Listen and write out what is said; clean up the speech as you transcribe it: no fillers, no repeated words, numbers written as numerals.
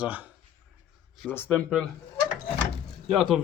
Za stempel. Ja to